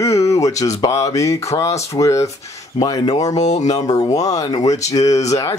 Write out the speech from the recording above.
Which is Bobby, crossed with my normal number 1, which is